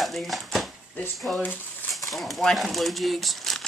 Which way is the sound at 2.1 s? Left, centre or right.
Centre.